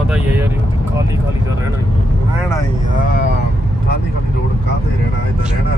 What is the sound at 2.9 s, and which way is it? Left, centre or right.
Vehicle, left.